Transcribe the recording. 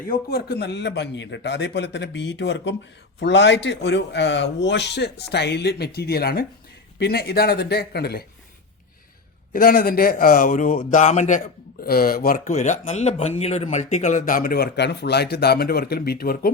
Yoke work നല്ല ഭംഗിയുണ്ട് കേട്ടോ. അതേപോലെ തന്നെ ബീറ്റ് വർക്കും ഫുള്ളായിട്ട് ഒരു വാഷ് സ്റ്റൈല് മെറ്റീരിയലാണ്. പിന്നെ ഇതാണ് അതിന്റെ, കണ്ടില്ലേ, ഇതാണ് ഇതിന്റെ ഒരു ദാമന്റെ വർക്ക് വരിക. നല്ല ഭംഗിയുള്ള ഒരു മൾട്ടി കളർ ദാമന്റെ വർക്കാണ്. ഫുള്ളായിട്ട് ദാമന്റെ വർക്കിലും ബീറ്റ് വർക്കും.